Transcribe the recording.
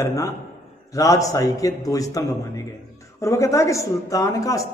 करना राजशाही के दो स्तंभ माने गए। और वह कहता है कि सुल्तान का।